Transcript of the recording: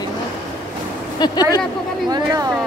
Wala po kami. Wala.